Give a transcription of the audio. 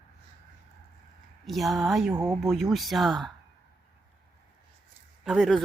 Я його боюся. А ви